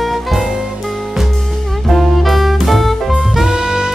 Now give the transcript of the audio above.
(no speech)